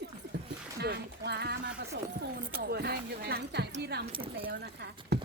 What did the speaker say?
นางคว้ามาผสมปูนก่อนหลังจากที่รำเสร็จแล้วนะคะ